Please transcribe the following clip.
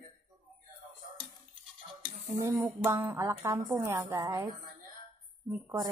Ini mukbang ala kampung ya guys. Mie Korea.